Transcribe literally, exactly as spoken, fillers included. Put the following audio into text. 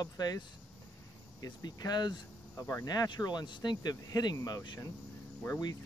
Face is because of our natural instinctive hitting motion, where we